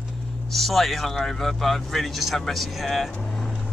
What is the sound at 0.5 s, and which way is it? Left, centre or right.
Speech, centre.